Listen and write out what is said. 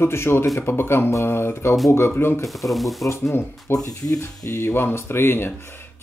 Тут еще вот эти по бокам такая убогая пленка, которая будет просто, ну, портить вид и вам настроение.